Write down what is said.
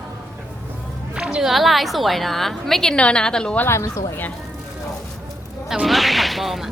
เนื้อลายสวยนะ ไม่กินเนื้อนะ แต่รู้ว่าลายมันสวยไง แต่ว่ามันเป็นของปลอมอะ